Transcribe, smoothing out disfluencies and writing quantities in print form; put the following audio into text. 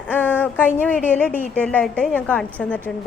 കഴിഞ്ഞ വീഡിയോയിൽ ഡീറ്റെയിൽഡ് ആയിട്ട് ഞാൻ കാണിച്ചു തന്നിട്ടുണ്ട്.